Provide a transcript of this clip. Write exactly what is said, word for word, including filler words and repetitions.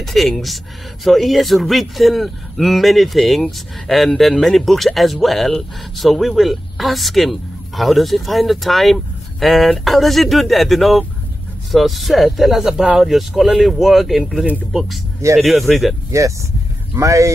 Things. So he has written many things and then many books as well. So we will ask him, how does he find the time and how does he do that, you know? So, sir, tell us about your scholarly work, including the books that you have written. Yes. My